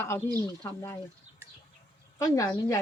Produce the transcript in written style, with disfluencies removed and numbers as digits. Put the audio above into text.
เอาที่หนูทำได้ ก้อนใหญ่มันใหญ่